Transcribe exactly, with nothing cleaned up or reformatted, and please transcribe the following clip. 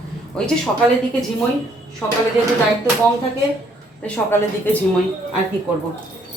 ওই যে সকালের দিকে ঝিমোই, সকালে যেহেতু দায়িত্ব কম থাকে তাই সকালের দিকে ঝিমোই, আর কি করব।